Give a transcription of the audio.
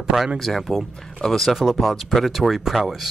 A prime example of a cephalopod's predatory prowess.